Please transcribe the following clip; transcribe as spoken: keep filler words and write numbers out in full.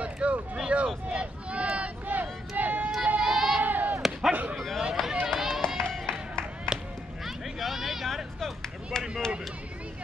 Let's go. three oh. There you go. There you go. Now you got it. Let's go. Everybody move it.